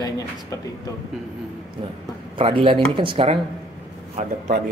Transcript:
Seperti itu. Nah, peradilan ini kan sekarang ada peradilan.